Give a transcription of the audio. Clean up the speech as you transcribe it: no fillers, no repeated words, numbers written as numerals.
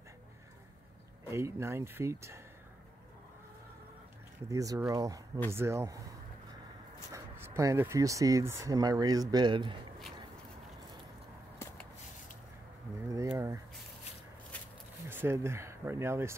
8-9 feet. But these are all Roselle. Just planted a few seeds in my raised bed. There they are. Like I said, right now they